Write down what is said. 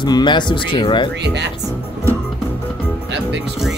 Massive screen, right? Three hats. That big screen.